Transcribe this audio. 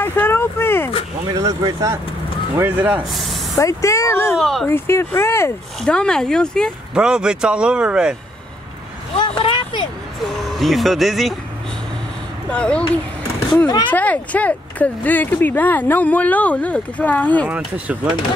Cut open. Want me to look where it's at? Where is it at? Right there, look. You see it's red. Dumbass, you don't see it? Bro, but it's all over red. What happened? Do you feel dizzy? Not really. Ooh, check, check. Because, dude, it could be bad. No, more low. Look, it's right out here. I don't want to touch the blood.